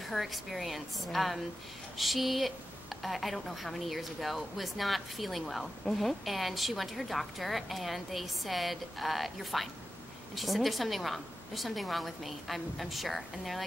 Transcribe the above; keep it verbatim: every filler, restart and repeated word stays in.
Her experience. Right. Um, she, I I don't know how many years ago, was not feeling well. And she went to her doctor, and they said, uh, "You're fine." And she said, "There's something wrong. There's something wrong with me. I'm, I'm sure." And they're like,